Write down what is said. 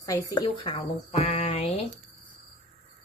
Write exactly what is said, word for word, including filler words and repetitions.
ใส่ซีอิ๊วขาวลงไป